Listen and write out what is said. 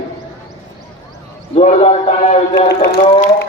जोरदार टाळ्या विद्यार्थ्यांनो.